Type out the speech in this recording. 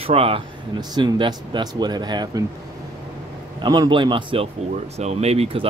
Try and assume that's what had happened. I'm gonna blame myself for it. So maybe because